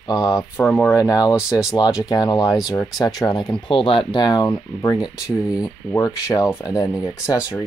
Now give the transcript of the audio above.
firmware analysis, logic analyzer, etc. And I can pull that down, bring it to the workshelf, and then the accessory